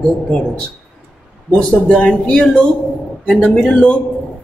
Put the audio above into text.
The products. Most of the anterior lobe and the middle lobe.